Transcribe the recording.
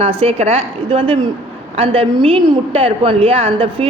நான் சேர்க்குறேன். இது வந்து அந்த மீன் முட்டை இருக்கும் இல்லையா, அந்த ஃபீல்.